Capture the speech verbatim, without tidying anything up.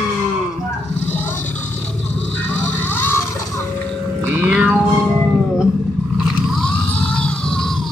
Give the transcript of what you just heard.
Meow.